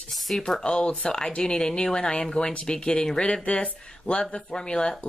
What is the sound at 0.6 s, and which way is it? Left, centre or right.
Speech, left.